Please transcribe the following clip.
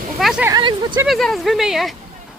Uważaj, Aleks, bo ciebie zaraz wymyję.